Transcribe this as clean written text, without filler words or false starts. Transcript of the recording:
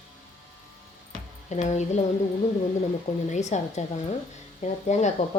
ஏன்னா இதில் வந்து உளுந்து வந்து நம்ம கொஞ்சம் நைஸாக அரைச்சா தான், ஏன்னா தேங்காய் கொப்பரை.